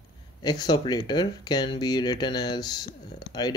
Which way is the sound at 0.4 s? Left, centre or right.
Centre.